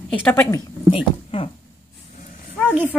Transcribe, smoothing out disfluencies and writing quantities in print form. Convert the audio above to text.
Hey, stop biting me. Hey. Oh. Froggy.